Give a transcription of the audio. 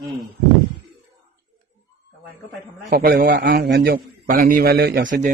กลางวันก็ไปทำไร่ เขาก็เลยบอกว่าเอางั้นยกบ้านหลังนี้ไว้เลยอยากสนใจ